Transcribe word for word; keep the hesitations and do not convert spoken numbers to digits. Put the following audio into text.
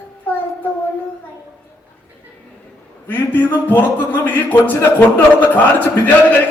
പുറത്തുനിന്ന് കഴിക്കും. വീട്ടിൽ നിന്നും പുറത്തുനിന്നും ഈ കൊച്ചിനെ കൊണ്ടുവന്ന് കാണിച്ച് ബിരിയാണി കഴിക്കാൻ.